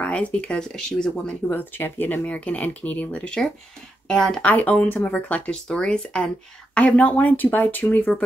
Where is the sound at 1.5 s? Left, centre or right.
Left.